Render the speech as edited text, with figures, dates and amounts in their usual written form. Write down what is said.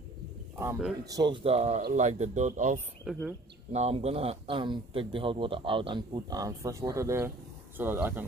It soaks the dirt off. Now I'm gonna take the hot water out and put fresh water there so that I can.